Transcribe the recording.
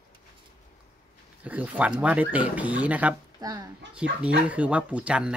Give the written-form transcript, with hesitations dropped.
ก็คือฝันว่าได้เตะผีนะครับ จ้า คลิปนี้ก็คือว่าปู่จันทร์